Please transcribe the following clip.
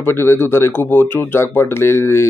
పెట్టి రైతు ధర ఎక్కువ పోవచ్చు, జాక్పాట్ లేని.